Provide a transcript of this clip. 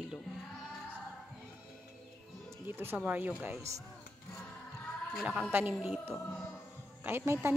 Ilog. Dito sa barrio, guys. Wala kang tanim dito. Kahit may tanim.